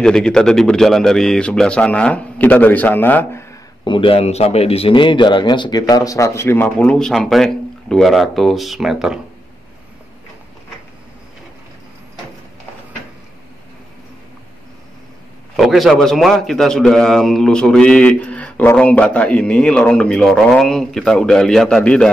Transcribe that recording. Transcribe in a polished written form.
Jadi kita tadi berjalan dari sebelah sana, kita dari sana, kemudian sampai di sini jaraknya sekitar 150 sampai 200 meter. Oke sahabat semua, kita sudah menelusuri lorong bata ini, lorong demi lorong. Kita udah lihat tadi.